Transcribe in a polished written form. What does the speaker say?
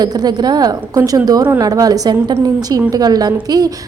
దగ్గర దగ్గర కొంచెం దూరం నడవాలి సెంటర్ నుంచి ఇంటికి వెళ్ళడానికి.